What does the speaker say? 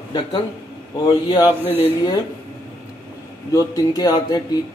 ढक्कन। और ये आपने ले लिए जो तिनके आते हैं।